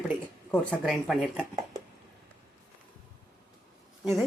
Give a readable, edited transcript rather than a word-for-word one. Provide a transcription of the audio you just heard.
இப்படி கோர்ஸாக கிரைண்ட் பண்ணியிருக்கேன். இது.